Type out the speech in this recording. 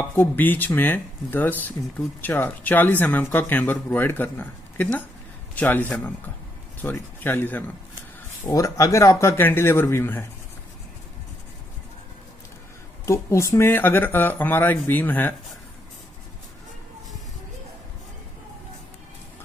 आपको बीच में 10 × 4 40 mm का कैम्बर प्रोवाइड करना है। कितना? 40 mm का, सॉरी 40 mm। और अगर आपका कैंटिलीवर बीम है तो उसमें अगर हमारा एक बीम है।